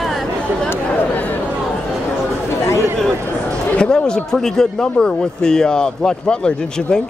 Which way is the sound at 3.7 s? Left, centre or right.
Centre.